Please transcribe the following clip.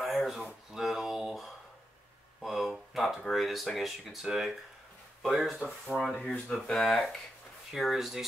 My hair's a little, well, not the greatest, I guess you could say. But here's the front, here's the back. Here is the